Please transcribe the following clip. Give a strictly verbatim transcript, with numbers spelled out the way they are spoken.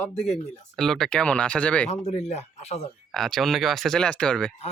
সব দিকে মিল আছে। লোকটা কেমন, আসা যাবে? আলহামদুলিল্লাহ, আসা যাবে। আচ্ছা, অন্য কেউ আসতে চাইলে আসতে পারবে।